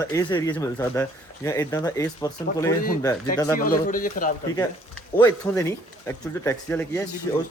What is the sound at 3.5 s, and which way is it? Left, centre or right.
Speech, left.